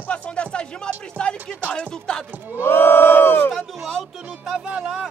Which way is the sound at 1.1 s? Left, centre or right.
Centre.